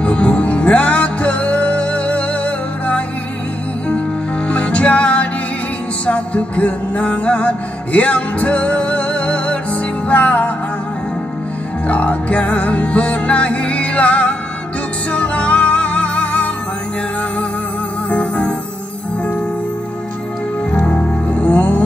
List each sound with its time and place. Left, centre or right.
0.0 s music: left
4.5 s music: left
11.9 s music: left
18.1 s music: left
20.8 s music: left